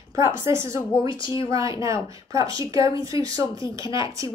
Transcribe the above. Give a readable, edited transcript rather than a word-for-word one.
Perhaps this is a worry to you right now. Perhaps you're going through something connected